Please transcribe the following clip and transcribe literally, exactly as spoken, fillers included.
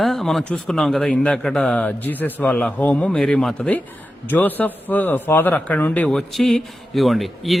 మనం చూసుకున్నాం కదా ఇందాకట జీసస్ వాళ్ళ హోము, మేరీ మాతది. జోసెఫ్ ఫాదర్ అక్కడ నుండి వచ్చి ఇదిగోండి ఇది.